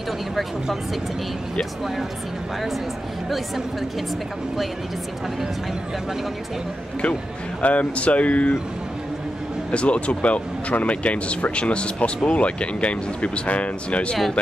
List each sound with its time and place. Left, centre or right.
7.6 s speech: left
9.7 s speech: left